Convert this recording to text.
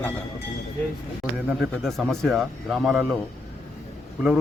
ఏంటంటే పెద్ద సమస్య గ్రామాలలో కుల.